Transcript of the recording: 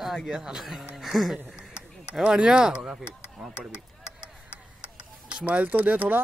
आ गया। ए वाणिया, वहाँ पर भी स्माइल तो दे थोड़ा।